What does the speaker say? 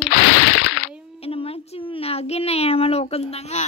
என்னை மன்னிச்சு அகைன் நான் என் மேலே உட்காந்தாங்க.